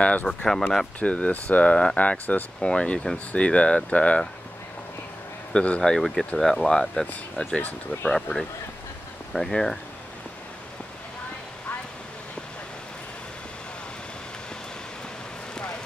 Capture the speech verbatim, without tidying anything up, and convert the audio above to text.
As we're coming up to this uh, access point, you can see that uh, this is how you would get to that lot that's adjacent to the property right here.